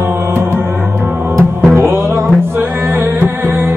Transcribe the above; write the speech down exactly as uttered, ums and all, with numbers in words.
What I'm saying.